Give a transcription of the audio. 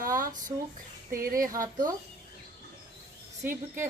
সুখ তেরে হাতো শিবকে।